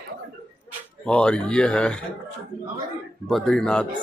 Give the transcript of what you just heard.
और ये है बद्रीनाथ।